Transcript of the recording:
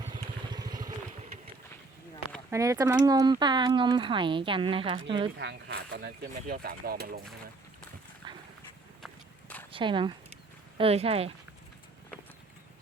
วันนี้เราจะมางมปลางมหอยกันนะคะ นี่ที่ทางขาดตอนนั้นใช่ไหมที่เอาสามดอมาลงใช่ไหม ใช่มั้ง เออใช่